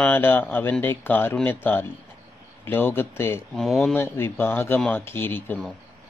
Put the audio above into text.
അവന്റെ കാരുണ്യത്താൽ ലോകത്തെ മൂന്ന് വിഭാഗമാക്കിയിരിക്കുന്നു.